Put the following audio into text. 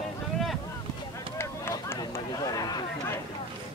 どんだけじゃ練習するの。